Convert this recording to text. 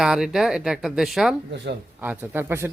আর এটা এটা একটা দেশাল। দেশাল। আচ্ছা, তার পাশে।